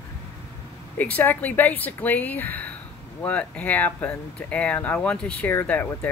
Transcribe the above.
Exactly, basically, what happened, and I want to share that with